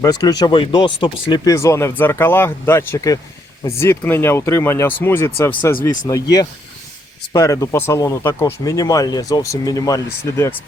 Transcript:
Безключовий доступ, сліпі зони в дзеркалах, датчики зіткнення, утримання в смузі, це все, звісно, є. Спереду по салону також мінімальні, зовсім мінімальні сліди.